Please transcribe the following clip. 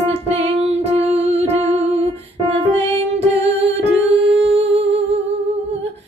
The thing to do, the thing to do.